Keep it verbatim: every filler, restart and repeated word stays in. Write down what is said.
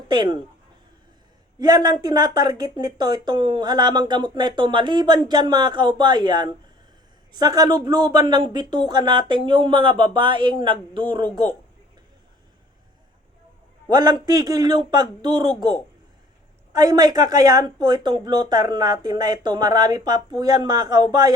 Yan ang tinatarget nito, itong halamang gamot na ito. Maliban dyan, mga kaubayan, sa kalubluban ng bituka natin yung mga babaeng nagdurugo. Walang tigil yung pagdurugo. Ay may kakayahan po itong blotter natin na ito. Marami pa po yan, mga kaubayan.